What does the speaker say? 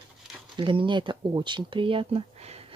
Для меня это очень приятно.